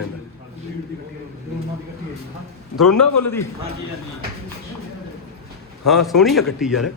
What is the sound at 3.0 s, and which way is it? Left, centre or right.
Speech, left.